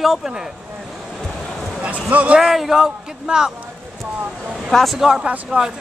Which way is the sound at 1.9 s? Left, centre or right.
Right.